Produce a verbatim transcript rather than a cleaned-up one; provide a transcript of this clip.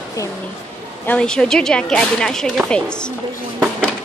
Family. Ellie showed your jacket. I did not show your face.